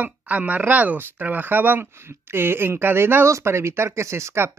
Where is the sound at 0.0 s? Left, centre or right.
Centre.